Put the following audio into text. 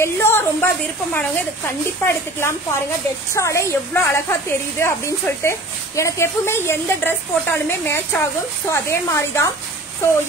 Yellow ரொம்ப விருப்பமானவங்க இது கண்டிப்பா எடுத்துக்கலாம். பாருங்க, வெச்சாலே எவ்வளவு அழகா தெரியுது அப்படின்னு சொல்லிட்டு. எனக்கு எப்பவுமே எந்த ட்ரெஸ் போட்டாலுமே மேட்ச் ஆகும். ஸோ அதே மாதிரி தான். ஸோ.